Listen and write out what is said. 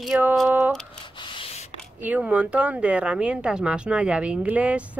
Y un montón de herramientas más, una llave inglesa.